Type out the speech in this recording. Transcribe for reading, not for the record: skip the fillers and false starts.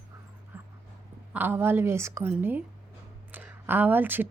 ఆవాలు వేసుకోండి. ఆవాలు.